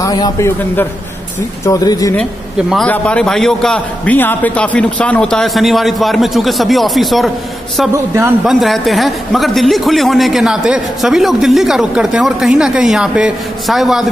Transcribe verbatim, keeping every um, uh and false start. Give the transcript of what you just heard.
यहाँ पे योगेंद्र चौधरी जी ने कि माँ व्यापारी भाइयों का भी यहाँ पे काफी नुकसान होता है शनिवार इतवार में, चूंकि सभी ऑफिस और सब उद्यान बंद रहते हैं, मगर दिल्ली खुली होने के नाते सभी लोग दिल्ली का रुख करते हैं और कहीं ना कहीं यहाँ पे सायवाद।